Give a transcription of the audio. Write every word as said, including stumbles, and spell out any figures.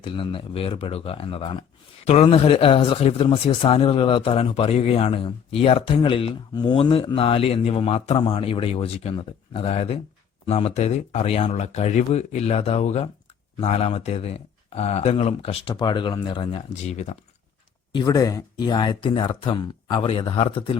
നിന്ന് വേർപെടുക എന്നതാണ്. തുടർന്ന് ഹസ്രത്ത് ഖലീഫത്തുൽ മസീഹ് സാനി റളിയല്ലാഹു തആല അൻഹു പറയുകയാണ്, ഈ അർത്ഥങ്ങളിൽ മൂന്ന്, നാല് എന്നിവ മാത്രമാണ് ഇവിടെ യോജിക്കുന്നത്. അതായത് ഒന്നാമത്തേത് അറിയാനുള്ള കഴിവ് ഇല്ലാതാവുക, നാലാമത്തേത് ങ്ങളും കഷ്ടപ്പാടുകളും നിറഞ്ഞ ജീവിതം. ഇവിടെ ഈ ആയത്തിന്റെ അർത്ഥം അവർ യഥാർത്ഥത്തിൽ